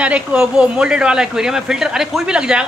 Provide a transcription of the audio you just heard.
अरे वो मोल्डेड वाला एक्वेरियम है, फिल्टर, अरे कोई भी लग जाएगा।